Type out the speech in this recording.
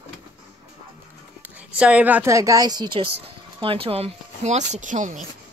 Sorry about that, guys. He just wanted to, he wants to kill me.